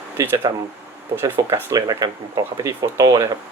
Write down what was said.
ที่จะทำ motion focus เลยละกัน ผมขอเข้าไปที่ Photo นะครับ